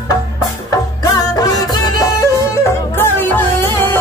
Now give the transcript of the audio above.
Kanti gini kali.